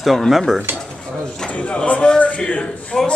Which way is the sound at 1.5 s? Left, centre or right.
Left.